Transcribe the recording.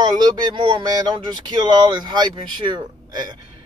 A little bit more, man. Don't just kill all his hype and shit.